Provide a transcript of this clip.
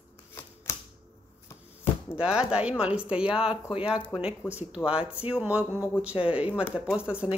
Da, imali ste jako, jako neku situaciju, moguće imate posla sa